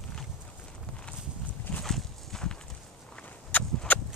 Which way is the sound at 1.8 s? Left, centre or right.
Centre.